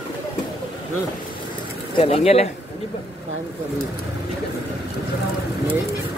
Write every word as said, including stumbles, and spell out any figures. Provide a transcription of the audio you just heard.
चल, हेंगेले.